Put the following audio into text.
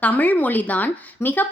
தமிழ் மொழிதான் மிக.